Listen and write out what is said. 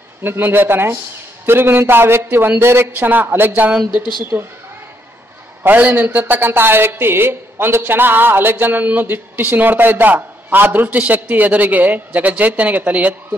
ನಿಂತ ಮುಂದೆ ಹೇಳ್ತಾನೆ, ತಿರುಗಿ ನಿಂತ ಆ ವ್ಯಕ್ತಿ ಒಂದೇ ಕ್ಷಣ ಅಲೆಕ್ಸಾಂಡರ್ ದಿಟ್ಟಿಸಿತು. ಹೊಳ್ಳಿ ನಿಂತಿರ್ತಕ್ಕಂಥ ಆ ವ್ಯಕ್ತಿ ಒಂದು ಕ್ಷಣ ಆ ಅಲೆಕ್ಸಾಂಡರ್ನ್ನು ದಿಟ್ಟಿಸಿ ನೋಡ್ತಾ ಇದ್ದ. ಆ ದೃಷ್ಟಿ ಶಕ್ತಿ ಎದುರಿಗೆ ಜಗಜ್ಜೈತ್ಯನಿಗೆ ತಲೆ ಎತ್ತಿ.